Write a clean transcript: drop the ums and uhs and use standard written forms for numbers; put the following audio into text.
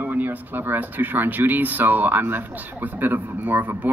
Nowhere near as clever as Tushar and Judy, so I'm left with a bit of more of a